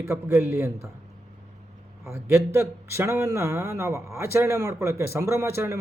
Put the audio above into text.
Cup ಗೆಲ್ಲಿ ಅಂತ. ಆ ಗೆದ್ದ ಕ್ಷಣವನ್ನು ನಾವು ಆಚರಣೆ ಮಾಡ್ಕೊಳ್ಳೋಕ್ಕೆ, ಸಂಭ್ರಮಾಚರಣೆ.